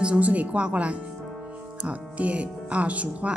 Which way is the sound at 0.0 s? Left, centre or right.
Right.